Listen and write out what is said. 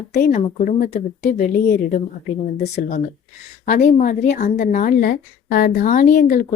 நம்ம குடும்பத்தை விட்டு வெளியேறிடும் அப்படின்னு வந்து சொல்லுவாங்க. அதே மாதிரி அந்த நாளில் தானியங்கள்.